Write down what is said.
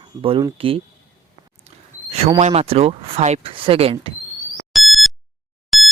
বলুন কি? সময় মাত্র 5 সেকেন্ড।